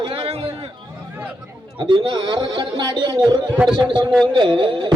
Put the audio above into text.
ಅದೇನೋ ಆರ ಕಟ್ನಾಡಿ ಮೂರಕ್ಕೆ ಪರ್ಸೆಂಟ್ ಅನ್ನುವಂಗ.